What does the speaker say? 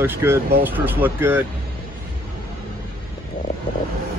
Looks good, bolsters look good.